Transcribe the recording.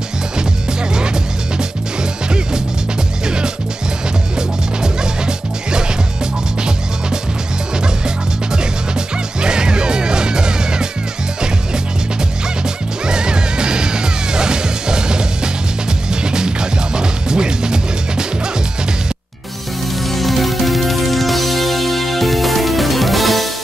Jin Kazama wins.